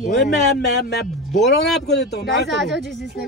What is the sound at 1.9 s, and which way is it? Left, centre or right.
Speech, left.